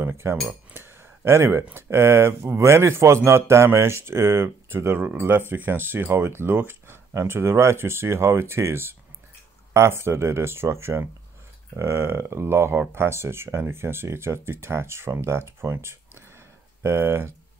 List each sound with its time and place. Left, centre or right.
0.0 s cutlery: right
5.0 s speech: right
7.2 s cutlery: right
15.7 s a sound: right
16.8 s cutlery: right